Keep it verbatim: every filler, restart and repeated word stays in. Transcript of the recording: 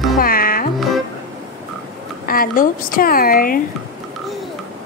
Quack, a lobster.